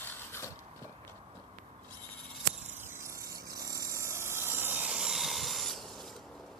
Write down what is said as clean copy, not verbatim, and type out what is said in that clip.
(no speech)